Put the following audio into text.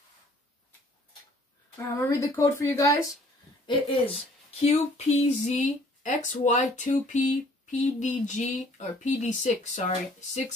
Alright, I'm gonna read the code for you guys. It is QPZXY2P PDG, or PD6, sorry, 6.